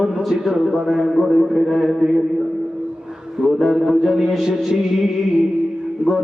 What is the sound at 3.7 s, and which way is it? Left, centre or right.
Speech, centre.